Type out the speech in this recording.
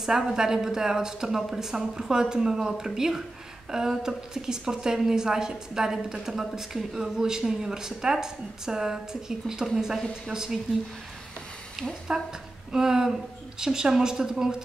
Себе. Далі буде от в Тернополі саме проходитиме велопробіг, тобто такий спортивний захід. Далі буде Тернопільський вуличний університет, це такий культурний захід освітній. Ось так. Чим ще можете допомогти?